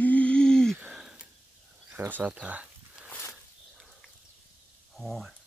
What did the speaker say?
Красота. Ой.